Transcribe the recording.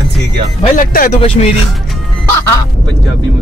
ठीक है भाई, लगता है तो कश्मीरी। पंजाबी।